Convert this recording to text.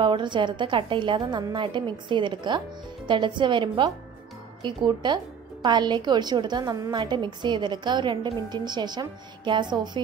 Powder ചേർത്ത് കട്ടയില്ലാതെ നന്നായിട്ട് mix ചെയ്തെടുക്കുക. തിളച്ച് വരുമ്പോൾ ഈ കൂട്ട് പാലിലേക്ക് ഒഴിച്ചു കൊടുത്ത് നന്നായിട്ട് മിക്സ് ചെയ്തെടുക്കുക. ഒരു 2 മിനിറ്റിന് ശേഷം ഗ്യാസ് ഓഫ്.